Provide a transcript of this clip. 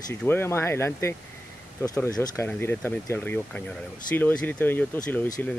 Si llueve más adelante, todos estos residuos caerán directamente al río Cañaveralejo. Si lo ves, si te ven en YouTube, si lo ves, en